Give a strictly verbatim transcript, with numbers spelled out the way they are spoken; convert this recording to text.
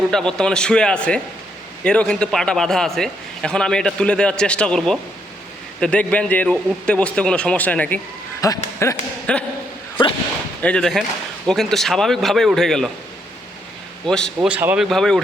গরুটা বর্তমানে শুয়ে আছে, এরও কিন্তু পাটা বাঁধা আছে। এখন আমি এটা তুলে দেওয়ার চেষ্টা করব, তো দেখবেন যে এর উঠতে বসতে কোনো সমস্যা হয় নাকি। হ্যাঁ, হ্যাঁ, হ্যাঁ, এই যে দেখেন, ও কিন্তু স্বাভাবিকভাবেই উঠে গেল। ও ও স্বাভাবিকভাবেই উঠে।